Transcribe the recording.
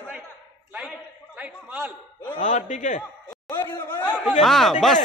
हाँ, ठीक है। हाँ, बस।